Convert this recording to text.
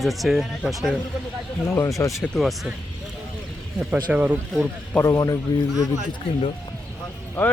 যাচ্ছে, পাশে লালন শাহ সেতু আছে, এপাশে আবার রূপপুর পারমাণবিক বিদ্যুৎ কেন্দ্র।